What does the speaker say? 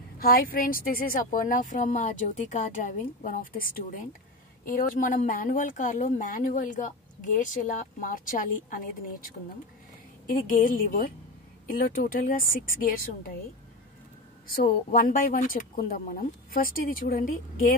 Hi friends, this is Aparna from Jyothi Car Driving, one of the student. ఈరోజు మనం manual కార్లో మాన్యువల్గా gears ఎలా మార్చాలి అనేది నేర్చుకుందాం. ఇది గేర్ లివర్. ఇందులో టోటల్గా 6 గేర్స్ ఉంటాయి. So 1 by 1 చెప్పుకుందాం మనం. ఫస్ట్ ఇది చూడండి, గేర్.